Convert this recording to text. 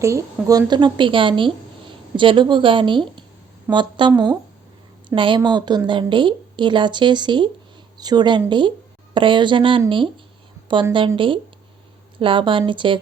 గొంతు నొప్పి కానీ జలుబు కానీ మొత్తము నయమవుతుందండి. ఇలా చేసి చూడండి, ప్రయోజనాన్ని పొందండి, లాభాన్ని.